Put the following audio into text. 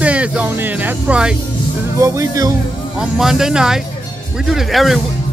Dance on in. That's right. This is what we do on Monday night. We do this every.